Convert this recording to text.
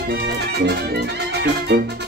(no speech)